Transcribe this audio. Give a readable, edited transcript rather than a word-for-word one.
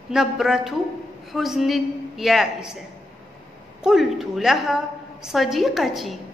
نبرة حزن يائسة. قلت لها: صديقتي.